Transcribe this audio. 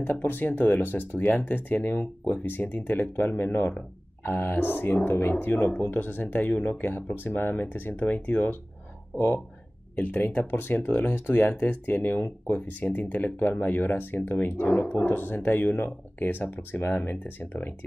70% de los estudiantes tienen un coeficiente intelectual menor a 121.61, que es aproximadamente 122, o el 30% de los estudiantes tiene un coeficiente intelectual mayor a 121.61, que es aproximadamente 122.